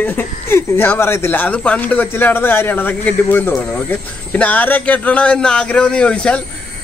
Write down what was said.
ഞാൻ പറയത്തില്ല, അത് പണ്ട് കൊച്ചിലെ നടന്ന കാര്യമാണ്, അതൊക്കെ കെട്ടിപ്പോയെന്ന് തോന്നുന്നു. ഓക്കെ, പിന്നെ ആരെ കെട്ടണം എന്ന് ആഗ്രഹം എന്ന് ചോദിച്ചാൽ